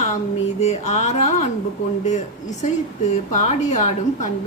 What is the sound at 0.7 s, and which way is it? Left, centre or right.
A woman's voice, left.